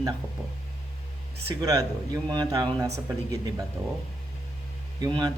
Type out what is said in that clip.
Nako po. Sigurado, yung mga taong nasa paligid ni Bato, yung mga